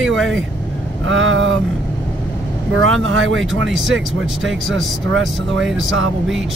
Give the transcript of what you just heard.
Anyway, we're on the Highway 26, which takes us the rest of the way to Sauble Beach.